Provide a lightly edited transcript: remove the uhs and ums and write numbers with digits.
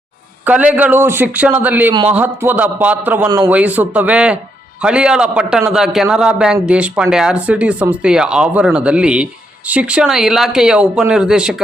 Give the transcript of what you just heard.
ಕಲೆಗಳು ಶಿಕ್ಷಣದಲ್ಲಿ ಮಹತ್ವದ ಪಾತ್ರವನ್ನು ವಹಿಸುತ್ತವೆ. ಹಳಿಯಾಳ ಪಟ್ಟಣದ ಕೆನರಾ ಬ್ಯಾಂಕ್ ದೇಶಪಾಂಡೆ RCD ಸಂಸ್ಥೆಯ ಆವರಣದಲ್ಲಿ ಶಿಕ್ಷಣ ಇಲಾಖೆಯ ಉಪನಿರ್ದೇಶಕ.